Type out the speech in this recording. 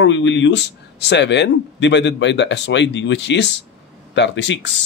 We will use 7 divided by the SYD, which is 36.